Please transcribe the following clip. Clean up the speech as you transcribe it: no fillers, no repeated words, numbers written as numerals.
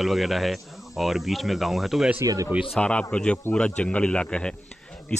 वगैरह है और बीच में गांव है। तो वैसे ही है, देखो ये सारा आपका जो है पूरा जंगल इलाका है। इस।